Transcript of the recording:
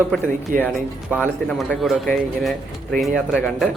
പ്പെട്ട് നിൽക്കുകയാണ്. ഈ പാലത്തിന്റെ മണ്ടക്കൂടൊക്കെ ഇങ്ങനെ ട്രെയിൻ യാത്ര കണ്ട്.